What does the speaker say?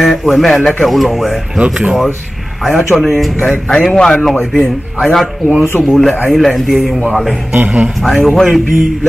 Wee mee eleke ụlọ wee. Because anyị achọghị ka anyị nwa nọ ebe anyị nwere nsogbu le anyị le ndị enyi nwale. Anyị hụ ebi.